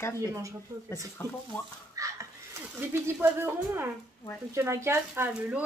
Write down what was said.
Café. Il mangera pas au café. Bah, ce sera pour moi. Des petits poivrons. Ouais. Donc il y en a 4. Ah, le lot.